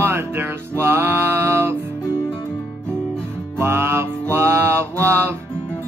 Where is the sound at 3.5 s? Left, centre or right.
Right.